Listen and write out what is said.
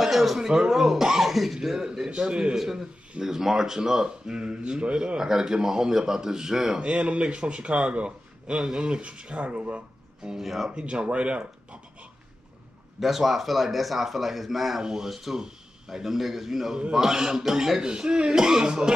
They was finna get rolled. They definitely was finna. Niggas marching up. Mm-hmm. Straight up. I gotta get my homie up out this gym. And them niggas from Chicago. And them niggas from Chicago, bro. Yeah. He jumped right out. Pop, pop, pop. That's why I feel like that's how I feel like his mind was too. Like them niggas, you know, Von and them niggas. Shit, he was